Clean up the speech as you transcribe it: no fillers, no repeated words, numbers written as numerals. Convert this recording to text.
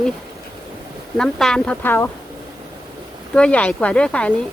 น้ำตาลเทาๆ ตัวใหญ่กว่าด้วยค่ะอันนี้